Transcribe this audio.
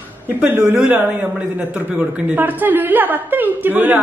ഇപ്പൊ ലുലുവിലാണെങ്കിൽ നമ്മൾ ഇതിന് എത്ര രൂപ കൊടുക്കേണ്ടി വരും? 10 മിനിറ്റ്.